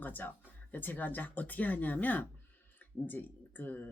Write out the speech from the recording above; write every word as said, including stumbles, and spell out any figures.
거죠. 그래서 제가 이제 어떻게 하냐면 이제 그.